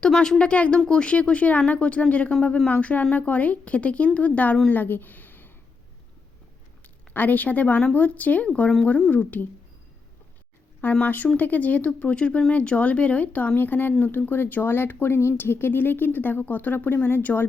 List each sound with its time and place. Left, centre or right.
0.1 s a woman's voice: centre; by 5.5 s left
7.1 s speech: left
11.0 s speech: left
12.1 s a woman's voice: left